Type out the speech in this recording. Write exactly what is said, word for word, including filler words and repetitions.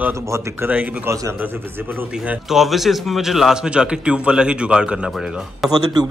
तो बहुत दिक्कत आएगी because अंदर से विजिबल होती है। तो ऑब्वियसली इसमें मुझे लास्ट में जाके ट्यूब वाला ही जुगाड़ करना पड़ेगा। For the tube.